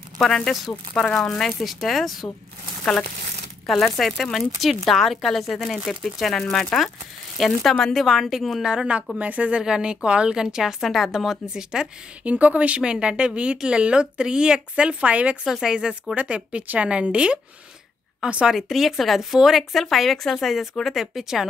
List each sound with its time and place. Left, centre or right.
0.2 s speech: centre
1.3 s speech: centre
3.8 s speech: centre
8.6 s a woman's voice: centre
12.3 s speech: right
15.4 s a woman's voice: centre
18.5 s speech: centre